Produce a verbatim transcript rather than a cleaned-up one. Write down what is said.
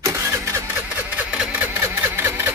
(no speech)